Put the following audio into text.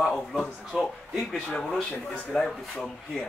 Of Roses. So English Revolution is derived from here.